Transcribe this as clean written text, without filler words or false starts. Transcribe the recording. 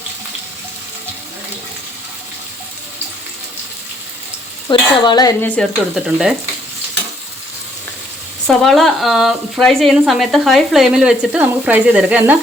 ഒരു സവാള അരിഞ്ഞ് ചേർത്ത് കൊടുത്തിട്ടുണ്ട്. സവാള ഫ്രൈ ചെയ്യുന്ന സമയത്ത് ഹൈ ഫ്ലെയിമിൽ വെച്ചിട്ട് നമുക്ക് ഫ്രൈ ചെയ്തെടുക്കാം. എന്നാൽ